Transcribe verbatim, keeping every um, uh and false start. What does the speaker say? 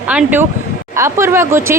అంటూ అపూర్వ గుచ్చి.